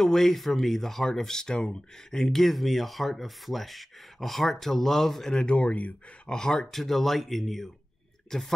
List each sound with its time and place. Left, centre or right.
0.0 s speech: centre
2.1 s speech: centre
5.6 s speech: left
6.2 s speech: centre